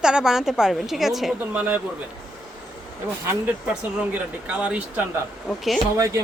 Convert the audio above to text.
তারা বানাতে পারবেন, ঠিক আছে? মন মতন বানায় পড়বেন এবং 100% রং guarantee, colour standard. ওকে। সবাইকে।